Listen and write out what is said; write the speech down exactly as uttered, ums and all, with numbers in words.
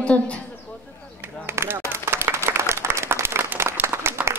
Тът.